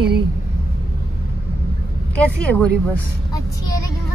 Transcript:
कैसी है गोरी बस? अच्छी है लेकिन।